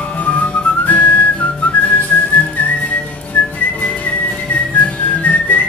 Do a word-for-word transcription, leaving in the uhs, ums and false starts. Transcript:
(no speech)